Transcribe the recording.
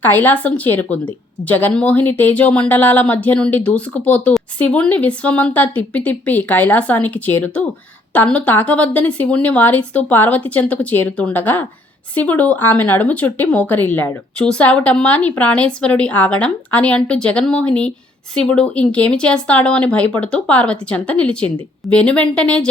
కైలాసం చేరుకుంది. జగన్మోహిని తేజోమండలాల మధ్య నుండి దూసుకుపోతూ శివుణ్ణి విశ్వమంతా తిప్పి తిప్పి కైలాసానికి చేరుతూ తన్ను తాకవద్దని శివుణ్ణి వారిస్తూ పార్వతి చెంతకు చేరుతుండగా శివుడు ఆమె నడుము చుట్టి మోకరిల్లాడు. చూశావుటమ్మా నీ ప్రాణేశ్వరుడి ఆగడం అని అంటూ జగన్మోహిని శివుడు ఇంకేమి చేస్తాడో అని భయపడుతూ పార్వతి చెంత నిలిచింది. వెనువెంటనే.